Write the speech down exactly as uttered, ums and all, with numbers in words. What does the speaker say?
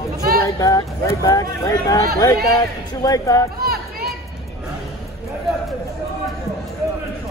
Get your leg back, leg back, leg back, leg back. Get your leg back.